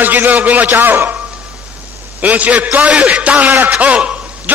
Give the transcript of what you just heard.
मस्जिदों को बचाओ, उनसे कोई रिश्ता न रखो। जो।